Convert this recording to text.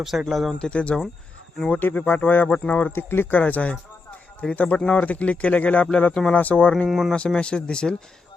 वेबसाईटला जाऊन तिथे जाऊन आणि OTP पाठवा या बटनावरती क्लिक करायचं आहे. तर इथं बटनावरती क्लिक केल्या गेल्या आपल्याला तुम्हाला असं वॉर्निंग म्हणून असं मेसेज दिसेल.